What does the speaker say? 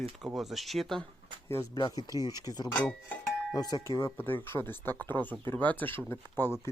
Така защита. Я з бляхи тріючки зробив. На всякий випадок, якщо десь так трос обірветься, щоб не попало під.